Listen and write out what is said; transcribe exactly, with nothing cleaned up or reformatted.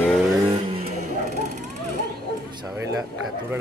Isabela captura.